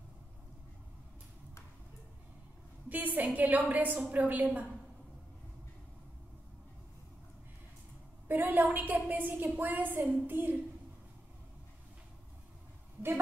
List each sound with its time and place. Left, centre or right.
2.9 s a woman's voice: right
8.3 s a woman's voice: right